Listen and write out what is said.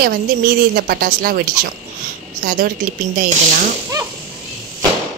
வந்து மீதி இந்த பட்டாசுலாம் வெடித்தோம். ஸோ அதோட கிளிப்பிங் தான் இதெல்லாம்.